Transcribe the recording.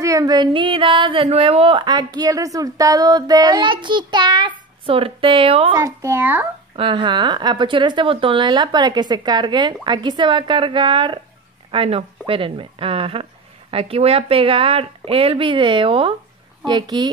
Bienvenidas de nuevo. Aquí el resultado del Hola, chicas. Sorteo. ¿Sorteo? Ajá. Apachurra este botón, Laila, para que se carguen. Aquí se va a cargar. Ay, no, espérenme. Ajá. Aquí voy a pegar el video. Y aquí.